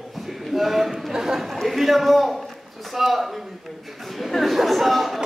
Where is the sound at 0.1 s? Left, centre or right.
Centre.